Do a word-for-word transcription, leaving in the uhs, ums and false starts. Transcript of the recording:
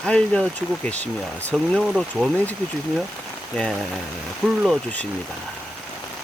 알려주고 계시며 성령으로 조명시켜 주시며 예, 불러주십니다.